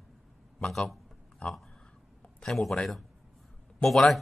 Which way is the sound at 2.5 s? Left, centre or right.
Centre.